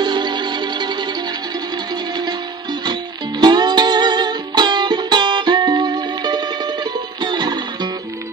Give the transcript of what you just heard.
(no speech)